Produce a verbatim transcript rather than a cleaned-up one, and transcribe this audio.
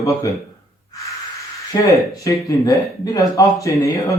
Bakın Ş şeklinde biraz alt çeneyi ön.